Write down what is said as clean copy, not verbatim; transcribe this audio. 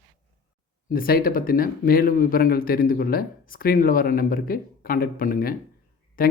இந்த சைட்டை பற்றின மேலும் விவரங்கள் தெரிந்து கொள்ள ஸ்க்ரீனில் வர நம்பருக்கு காண்டாக்ட் பண்ணுங்கள்.